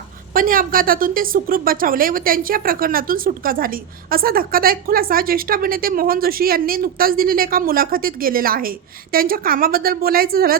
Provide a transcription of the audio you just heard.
पण या अपघातातून ते सुखरूप बचावले व त्यांची या प्रकरणातून सुटका झाली, असा धक्कादायक खुलासा ज्येष्ठ अभिनेते मोहन जोशी यांनी नुकताच दिलेल्या एका मुलाखतीत केलेला आहे. त्यांच्या कामाबद्दल बोलायचं झालं.